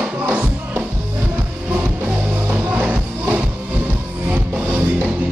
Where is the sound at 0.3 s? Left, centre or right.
Right.